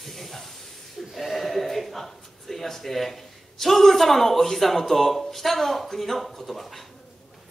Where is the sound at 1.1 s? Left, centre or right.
Centre.